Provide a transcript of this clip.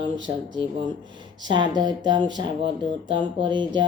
সজীবম সাদ্বৈতম সাবধূতম।